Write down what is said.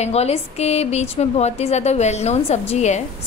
Bengalis के बीच में बहुत ही ज़्यादा वेल नोन सब्जी है।